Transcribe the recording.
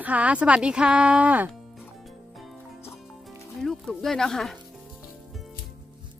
ค่ะ สวัสดีค่ะ มีลูกสุกด้วยนะคะ